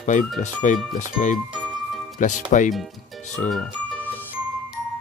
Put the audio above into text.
5 plus 5 plus 5 plus 5. So,